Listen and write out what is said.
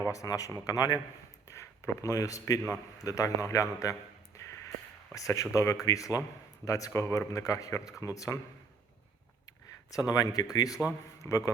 Вас на нашому каналі. Пропоную спільно детально оглянути ось це чудове крісло датського виробника Hjort Knudsen. Це новеньке крісло, виконане.